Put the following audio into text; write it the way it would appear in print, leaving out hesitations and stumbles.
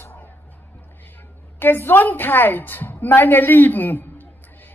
Gesundheit, meine Lieben.